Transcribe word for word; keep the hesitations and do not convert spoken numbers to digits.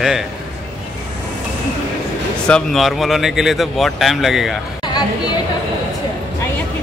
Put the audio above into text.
है। सब नॉर्मल होने के लिए तो बहुत टाइम लगेगा। આ થિયેટર છે અહીંયાથી.